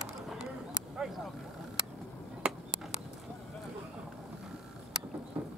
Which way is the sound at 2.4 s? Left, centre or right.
Centre.